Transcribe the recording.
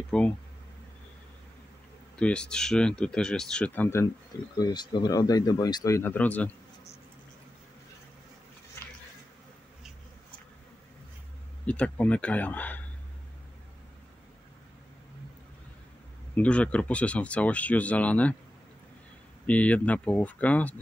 Pół. Tu jest 3, tu też jest 3, tamten tylko jest, dobra, odejdę, bo on stoi na drodze. I tak pomykają. Duże korpusy są w całości już zalane. I jedna połówka.